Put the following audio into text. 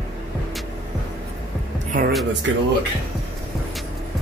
Alright, let's get a look.